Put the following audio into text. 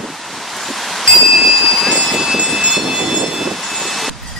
(no speech)